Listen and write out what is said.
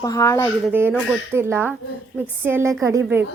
ಹಾಳಾಗಿದೆ, ಏನೋ ಗೊತ್ತಿಲ್ಲ, ಮಿಕ್ಸಿಯಲ್ಲೇ ಕಡಿಬೇಕು.